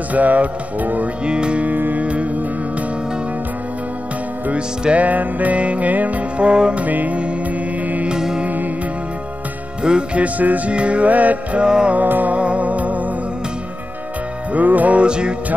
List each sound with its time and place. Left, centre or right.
0.1 s music: right
1.2 s music: right
1.7 s music: right
4.6 s music: centre
5.0 s music: right
6.8 s music: right
8.1 s music: centre
9.8 s music: right
11.6 s music: centre
11.9 s music: right
14.5 s music: right